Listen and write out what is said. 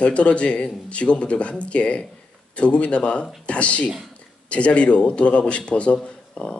덜 떨어진 직원분들과 함께 조금이나마 다시 제자리로 돌아가고 싶어서.